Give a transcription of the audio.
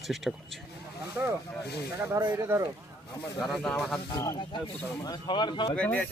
চেষ্টা করছি। ধরো, এটা ধরো।